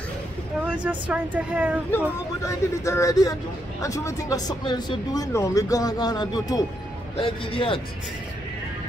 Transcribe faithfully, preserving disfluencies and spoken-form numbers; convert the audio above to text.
I was just trying to help. No, but I did it already. And you, and you may think that's something else you're doing now. Me gone, gone and do too. Like idiot.